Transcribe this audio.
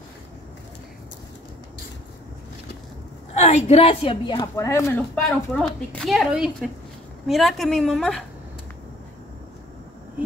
Ay, gracias, vieja, por hacerme los paros, por eso te quiero, ¿viste? Mira que mi mamá.